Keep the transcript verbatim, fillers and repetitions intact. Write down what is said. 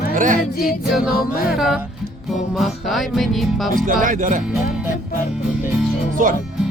Ре. Дідзю номера, помахай мені папа. Після ля йде ре. Соль.